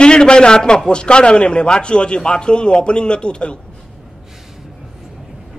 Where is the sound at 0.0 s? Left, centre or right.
Left.